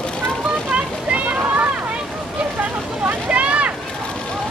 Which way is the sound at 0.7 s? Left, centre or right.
Right.